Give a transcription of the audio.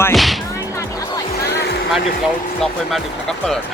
ใช่ร้านนี้อร่อยมาก มาดึกเราเคยมาดึกแล้วก็เปิด